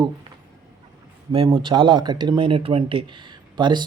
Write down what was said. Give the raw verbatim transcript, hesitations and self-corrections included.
మేము చాలా కఠినమైనటువంటి పరిస్థితి.